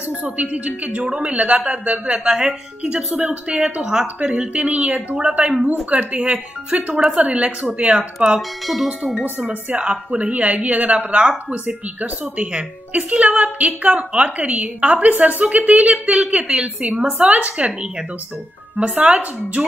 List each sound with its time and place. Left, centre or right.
0.2 s a woman's voice: right
1.0 s speech: right
1.3 s a woman's voice: right
2.0 s speech: right
3.8 s a sound: centre
4.2 s a woman's voice: right
8.4 s speech: centre
8.8 s a sound: centre
9.8 s a woman's voice: right
18.9 s a woman's voice: right